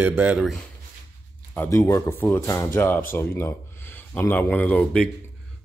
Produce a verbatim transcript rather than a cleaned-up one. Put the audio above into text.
Battery. I do work a full-time job, so you know, I'm not one of those big